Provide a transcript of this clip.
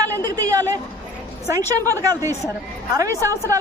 ఎందుకు తీయాలి? సంక్షేమ పథకాలు తీశారు. 60 సంవత్సరాలు.